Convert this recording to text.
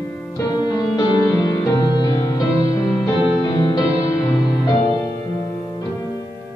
(no speech)